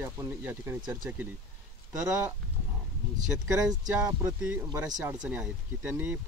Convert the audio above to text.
आपण या ठिकाणी चर्चा केली तर शेतकऱ्यांच्या प्रती बऱ्याचशा अडचणी आहेत की त्यांनी.